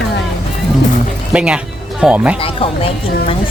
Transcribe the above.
เป็นไง หอมไหม ไหนของแม่กินมั้ง